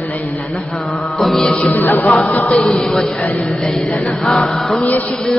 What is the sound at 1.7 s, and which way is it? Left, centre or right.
Music, left.